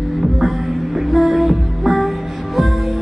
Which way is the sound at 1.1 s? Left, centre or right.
Centre.